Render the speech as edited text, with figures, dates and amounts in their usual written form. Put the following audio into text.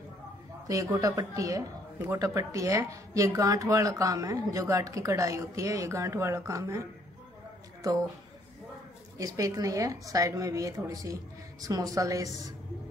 तो ये गोटा पट्टी है, गोटा पट्टी है, ये गांठ वाला काम है, जो गांठ की कढ़ाई होती है, ये गांठ वाला काम है। तो इस पे इतना ही है, साइड में भी है थोड़ी सी समोसा लेस।